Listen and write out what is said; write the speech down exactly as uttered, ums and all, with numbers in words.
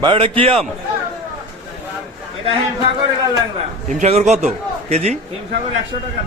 ভাই, ওটা কি আম? এটা হিমসাগর, এটা ল্যাংড়া। হিমসাগর কত কেজি? হিমসাগর একশো টাকা।